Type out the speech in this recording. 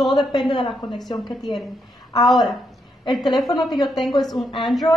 Todo depende de la conexión que tienen. Ahora, el teléfono que yo tengo es un Android.